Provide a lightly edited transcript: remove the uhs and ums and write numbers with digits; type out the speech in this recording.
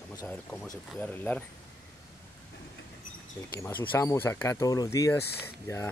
Vamos a ver cómo se puede arreglar. El que más usamos acá todos los días, ya.